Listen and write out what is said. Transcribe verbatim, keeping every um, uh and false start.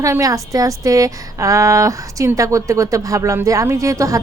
আমি আস্তে আস্তে চিন্তা করতে করতে ভাবলাম যে আমি যেহেতু হাতে।